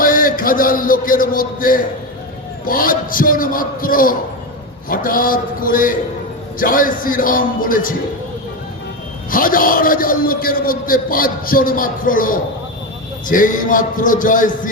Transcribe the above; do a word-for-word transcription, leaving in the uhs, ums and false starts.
কয়েক হাজার লোকের মধ্যে পাঁচজন মাত্র হঠাৎ করে জয় শ্রীরাম বলেছে। হাজার হাজার লোকের মধ্যে পাঁচজন মাত্র লোক, যেই মাত্র জয় শ্রী।